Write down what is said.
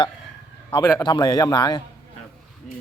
เอาไปทำอะไรอะย่ำนาไง ครับ